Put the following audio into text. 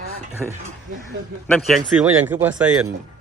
น้ำแข็งซื้อมาหยังคือว่าใส่อั่น